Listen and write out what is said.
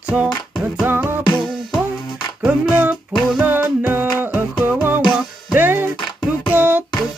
ထောနတာလာပေါ်ကမလဖိုလနာခွဝဝဒေသူကော။